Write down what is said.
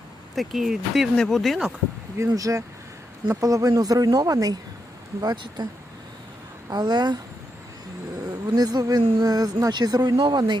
Такий дивний будинок, він вже наполовину зруйнований, бачите? Але внизу він наче зруйнований.